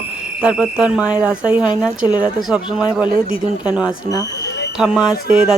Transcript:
তারপর তো আর মায়ের আশাই হয় না। ছেলেরা তো সবসময় বলে দিদুন কেন আসে না, ঠাম্মা আসে।